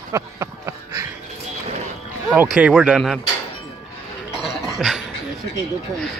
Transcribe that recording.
Okay, we're done, huh? Yeah, it's okay. Go try.